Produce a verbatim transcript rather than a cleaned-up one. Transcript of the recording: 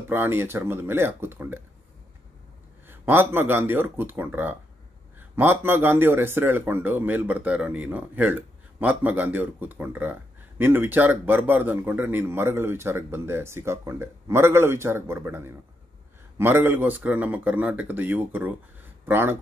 ಪ್ರಾಣಿಯ ಚರ್ಮದ ಮೇಲೆ ಯಾಕೆ ಕೂತ್ಕೊಂಡೆ? ಮಹಾತ್ಮ ಗಾಂಧಿಯವರು ಕೂತ್ಕೊಂಡ್ರ? ಮಹಾತ್ಮ ಗಾಂಧಿಯವ್ರ ಹೆಸರು ಹೇಳ್ಕೊಂಡು ಮೇಲ್ ಬರ್ತಾ ಇರೋ ನೀನು ಹೇಳು, ಮಹಾತ್ಮ ಗಾಂಧಿಯವರು ಕೂತ್ಕೊಂಡ್ರ? ನಿನ್ನ ವಿಚಾರಕ್ಕೆ ಬರಬಾರ್ದು ಅನ್ಕೊಂಡ್ರೆ ನೀನು ಮರಗಳ ವಿಚಾರಕ್ಕೆ ಬಂದೆ, ಸಿಕ್ಕಾಕೊಂಡೆ. ಮರಗಳ ವಿಚಾರಕ್ಕೆ ಬರಬೇಡ ನೀನು. ಮರಗಳಿಗೋಸ್ಕರ ನಮ್ಮ ಕರ್ನಾಟಕದ ಯುವಕರು ಪ್ರಾಣ.